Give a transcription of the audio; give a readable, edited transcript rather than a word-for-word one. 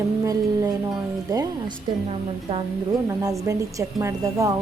ml ಏನೋ ಇದೆ ಅಷ್ಟೇ ಮ್ಯಾಮ್ ಅಂತ ಅಂದರು. ನನ್ನ ಹಸ್ಬೆಂಡಿಗೆ ಚೆಕ್ ಮಾಡಿದಾಗ.